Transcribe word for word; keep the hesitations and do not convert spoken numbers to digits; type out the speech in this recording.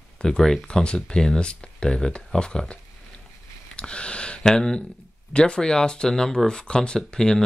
The great concert pianist David Helfgott. And Jeffrey asked a number of concert pianists.